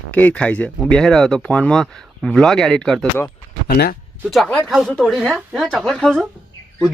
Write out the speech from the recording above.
કેવી ખાય છે. હું બેસી રહ્યો હતો, ફોનમાં વ્લોગ એડિટ કરતો હતો અને તું ચોકલેટ ખાવ છું તોડીને? હે, ચોકલેટ ખાવ છું?